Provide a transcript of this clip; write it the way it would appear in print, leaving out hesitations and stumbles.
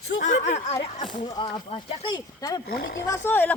અરે ચકઈ, તમે ભોંડી જેવા છો એટલે.